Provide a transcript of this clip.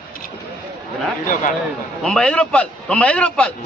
95 రూపాయలు, 95 రూపాయలు.